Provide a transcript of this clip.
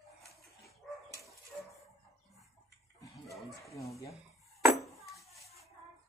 Screen हो गया।